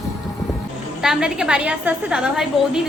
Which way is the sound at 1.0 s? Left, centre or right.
Centre.